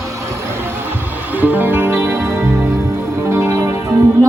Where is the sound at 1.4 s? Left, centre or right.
Right.